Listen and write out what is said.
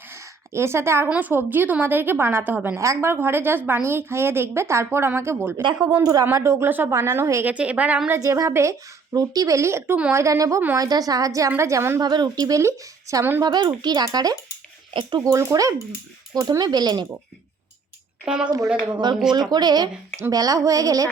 এর সাথে আর কোনো সবজিও তোমাদেরকে বানাতে হবে না। একবার ঘরে জাস্ট বানিয়ে খাইয়ে দেখবে, তারপর আমাকে বলবে। দেখো বন্ধুরা, আমার ডোগুলো সব বানানো হয়ে গেছে। এবার আমরা যেভাবে রুটি বেলি, একটু ময়দা নেব। ময়দার সাহায্যে আমরা যেমনভাবে রুটি বেলি সেমনভাবে রুটির আকারে একটু গোল করে প্রথমে বেলে নেব। আমাকে বলে দেবো। এবার গোল করে বেলা হয়ে গেলে।